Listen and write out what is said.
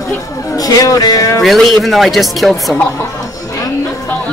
Killed him. Really? Even though I just killed someone.